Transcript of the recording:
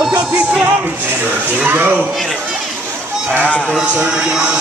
Here we go. Pass approach starting to get on.